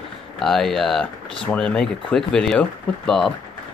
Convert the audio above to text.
I just wanted to make a quick video with Bob.